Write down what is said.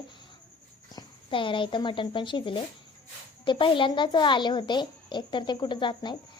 तयार आहे. तर मटण पण शिजले. ते पहिल्यांदाच आले होते, एकतर ते कुठं जात नाहीत.